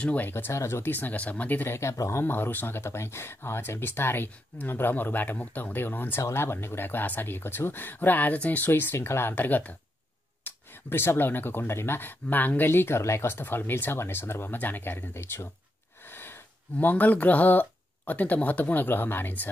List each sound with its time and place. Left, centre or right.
0.0 s speech: left
0.3 s speech: left
0.9 s speech: left
1.6 s speech: left
2.2 s speech: left
10.4 s speech: left
16.1 s a sound: left
16.7 s speech: left